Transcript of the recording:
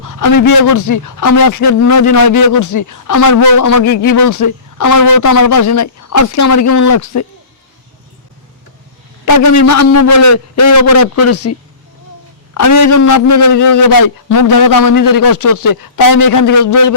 আমি বিয়ে করছি, আমি আজকে 9 দিন হয় বিয়ে করছি, আমার বউ আমাকে কি বলছে, আমার বউ তো আমার পাশে নাই, আজকে আমার কেমন লাগছে? তাকে আমি আম্মু বলে এই অপরাধ করেছি। আমি এই জন্য আপনাদের ভাই মুখ দেখাতে আমার নিজেরই কষ্ট হচ্ছে, তাই আমি এখান থেকে।